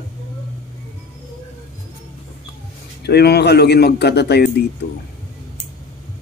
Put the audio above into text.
So yung mga kalugit, mag-cut na tayo dito.